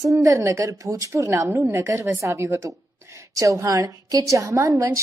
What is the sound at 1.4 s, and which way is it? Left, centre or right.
Speech, right.